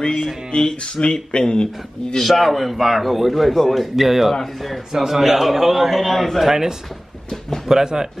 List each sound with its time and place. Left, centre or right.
0.5 s speech: left
2.1 s a man's voice: centre
3.9 s a man's voice: centre
6.4 s speech: centre
7.2 s a sound: centre
7.6 s speech: centre